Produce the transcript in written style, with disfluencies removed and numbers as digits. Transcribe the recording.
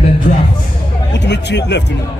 The draft. Wotumi twi left no.